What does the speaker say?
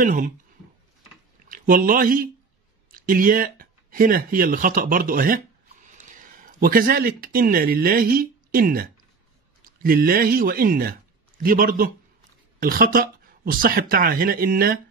منهم. والله الياء هنا هي اللي خطأ برضو أهي. وكذلك إنا لله، إنا لله وإنا، دي برضو الخطأ، والصح بتاعها هنا إنا.